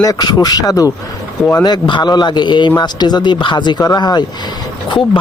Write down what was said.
অনেক সুস্বাদু, অনেক ভালো লাগে। এই মাছটি যদি ভাজি করা হয় খুব।